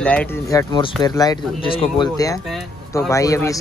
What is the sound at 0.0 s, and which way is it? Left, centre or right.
Speech, centre.